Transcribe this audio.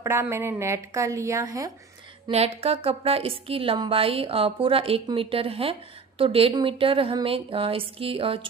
कपड़ा मैंने नेट का लिया है। नेट का कपड़ा इसकी लंबाई पूरा 1 मीटर है, तो 1.5 मीटर हमें इसकी।